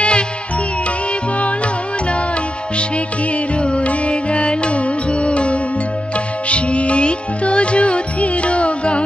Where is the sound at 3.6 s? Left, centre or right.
Left.